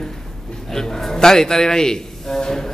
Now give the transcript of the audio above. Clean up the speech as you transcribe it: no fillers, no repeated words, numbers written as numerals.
Tarikh lahir.